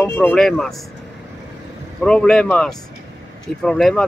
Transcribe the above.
Problemas, problemas y problemas.